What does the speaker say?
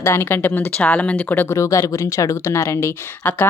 దానికంటే ముందు చాలామంది కూడా గురువుగారి గురించి అడుగుతున్నారండి. అక్క,